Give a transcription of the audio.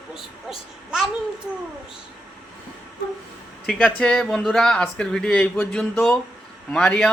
ঠিক আছে বন্ধুরা, আজকের ভিডিও এই পর্যন্ত। মারিয়াম।